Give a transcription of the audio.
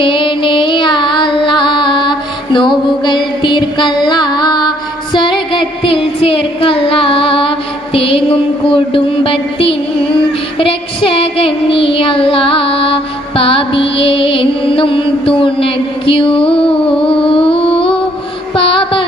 അല്ലാ, നോവുകൾ തീർക്കല്ല, സ്വർഗത്തിൽ ചേർക്കല്ല, തേങ്ങും കുടുംബത്തിൻ രക്ഷകൻ നീയല്ല, പാപിയെ എന്നും തുണയ്ക്കൂ. പാപ.